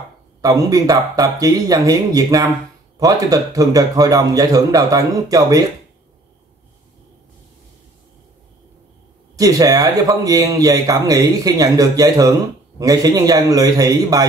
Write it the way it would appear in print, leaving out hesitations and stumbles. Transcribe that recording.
Tổng biên tập tạp chí Văn Hiến Việt Nam, Phó Chủ tịch Thường trực Hội đồng Giải thưởng Đào Tấn cho biết. Chia sẻ với phóng viên về cảm nghĩ khi nhận được giải thưởng, nghệ sĩ nhân dân Lệ Thủy bày.